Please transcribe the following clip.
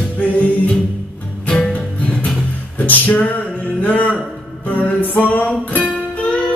Be a churning earth, burning funk.